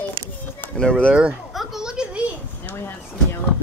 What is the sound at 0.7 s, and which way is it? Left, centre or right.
Speech, centre.